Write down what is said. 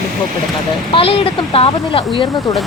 അനുഭവപ്പെടുന്നത്. പലയിടത്തും താപനില ഉയർന്നു തുടങ്ങി.